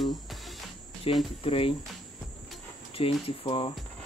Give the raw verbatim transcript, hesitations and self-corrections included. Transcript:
twenty-three, twenty-four.